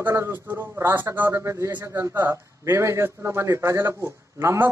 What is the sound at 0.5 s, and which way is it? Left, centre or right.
A man's voice, right.